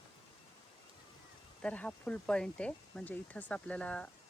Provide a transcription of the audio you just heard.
तर हा फुल पॉईंट आहे, म्हणजे इथंच आपल्याला.